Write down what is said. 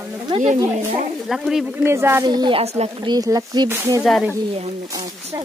ये मेरा लकड़ी बुकने जा रही है आज, लकड़ी बुकने जा रही है हम लोग आज।